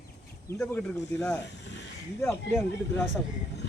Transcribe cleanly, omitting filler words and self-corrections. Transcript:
இந்த பக்கத்து இருக்குது பார்த்தீங்களா, இது அப்படியே அங்கிட்டு கிராஸாக கொடுக்கணும்.